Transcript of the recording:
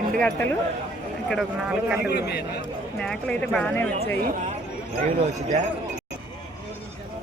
2 కట్టలు, ఇక్కడ ఒక 4 కట్టలు. మేకలు అయితే బాగానే వచ్చాయి. లైవ్లో వచ్చిందా?